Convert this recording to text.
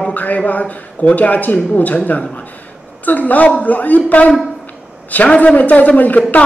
不开发，国家进步成长什么？这老一般，想要这么在这么一个大。